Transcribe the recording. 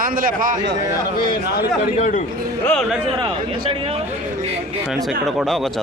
Friends, ఇక్కడ కూడా ఒక జత.